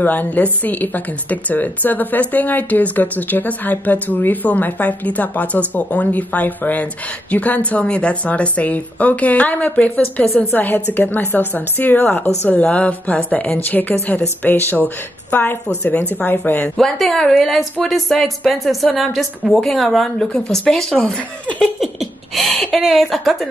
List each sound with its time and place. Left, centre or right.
0.0 s speech: left
16.7 s a woman's voice: centre
21.7 s a woman's voice: centre